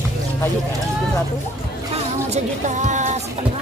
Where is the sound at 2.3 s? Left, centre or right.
Right.